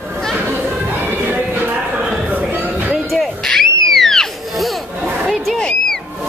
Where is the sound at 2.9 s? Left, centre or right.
Centre.